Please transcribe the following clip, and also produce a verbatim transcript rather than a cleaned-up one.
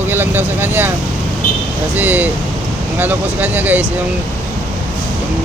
Okay lang daw sa kanya. Kasi ang ano ko sa kanya guys, yung, yung